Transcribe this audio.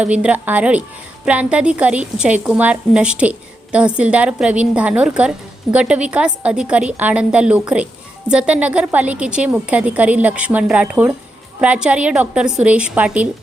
रवींद्र आरळी, प्रांताधिकारी जयकुमार नष्ठे, तहसीलदार प्रवीण धानोरकर, गटविकास अधिकारी आनंदा लोकरे, जत नगरपालिकेचे मुख्याधिकारी लक्ष्मण राठोड, प्राचार्य डॉक्टर सुरेश पाटील.